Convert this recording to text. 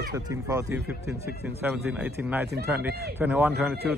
13, 14, 15, 16, 17, 18, 19, 20, 21, 22.